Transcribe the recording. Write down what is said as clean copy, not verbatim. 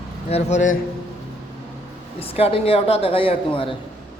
এরপরে স্কার্টিং ওটা দেখাইয়ার তুমারে।